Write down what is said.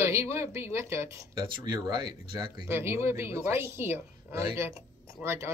He will be with us. You're right, exactly. But he will be right here. Right.